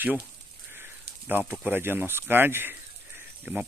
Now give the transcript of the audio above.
Dá uma procuradinha no nosso card. Dê uma